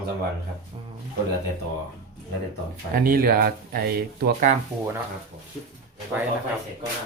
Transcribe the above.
3 วันครับ ก็เหลือแต่ต่อไฟ อันนี้เหลือไอตัวก้ามปูเนาะ ครับผม ไว้นะครับ เสร็จก็น่า